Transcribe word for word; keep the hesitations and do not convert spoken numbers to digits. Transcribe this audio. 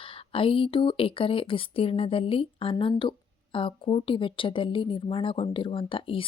ಐದು ಎಕರೆ ವಿಸ್ತೀರ್ಣದಲ್ಲಿ ಹನ್ನೊಂದು ಕೋಟಿ ವೆಚ್ಚದಲ್ಲಿ ನಿರ್ಮಾಣಗೊಂಡಿರುವಂಥ ಈ.